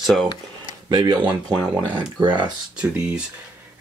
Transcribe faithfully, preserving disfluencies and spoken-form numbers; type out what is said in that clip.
So maybe at one point I wanna add grass to these.